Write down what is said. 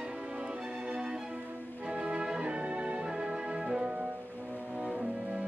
(no speech)